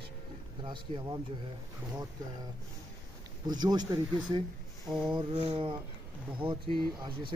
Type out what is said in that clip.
द्रास की आवाम जो है बहुत पुरजोश तरीके से और बहुत ही आज जैसे।